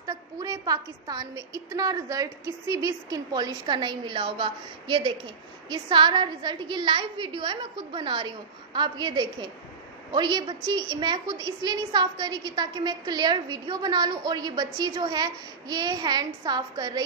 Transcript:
तक पूरे पाकिस्तान में इतना रिज़ल्ट किसी भी स्किन पॉलिश का नहीं मिला होगा। ये देखें, ये सारा रिज़ल्ट, ये लाइव वीडियो है, मैं खुद बना रही हूँ, आप ये देखें। और ये बच्ची, मैं खुद इसलिए नहीं साफ़ कर रही कि ताकि मैं क्लियर वीडियो बना लूँ, और ये बच्ची जो है ये हैंड साफ़ कर रही।